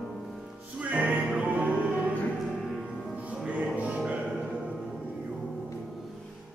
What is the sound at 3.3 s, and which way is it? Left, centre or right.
Music, right.